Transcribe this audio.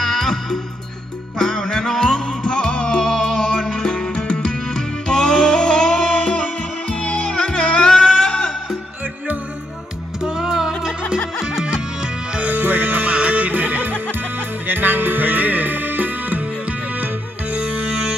เปล่านะน้องพร โอ้ ละเนอ น้อง ช่วยกันทำมาหากินเลยเนี่ย ไม่ใช่นั่งเฉย.